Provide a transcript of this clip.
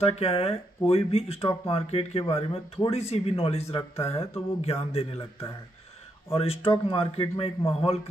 क्या है, कोई भी स्टॉक मार्केट के बारे में थोड़ी सी भी नॉलेज रखता है तो वो ज्ञान देने लगता है और स्टॉक मार्केट में एक माहौल।